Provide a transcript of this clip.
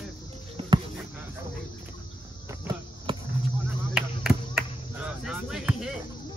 Since when he hit?